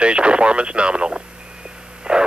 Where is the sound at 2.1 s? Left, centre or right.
Right.